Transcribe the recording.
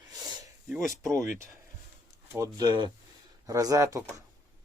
І ось провід від розеток.